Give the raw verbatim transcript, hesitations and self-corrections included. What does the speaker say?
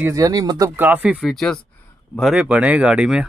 यानी मतलब काफ़ी फीचर्स भरे पड़े हैं गाड़ी में।